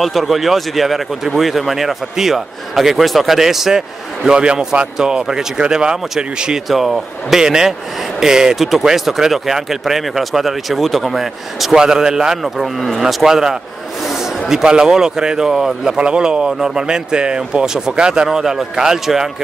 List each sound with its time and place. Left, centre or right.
0.0 s speech: centre
4.3 s speech: centre
6.7 s speech: centre
13.0 s speech: centre
14.0 s a sound: centre
14.5 s speech: centre